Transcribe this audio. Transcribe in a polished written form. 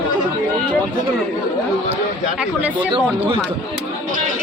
এখন এসছে বর্ধমান।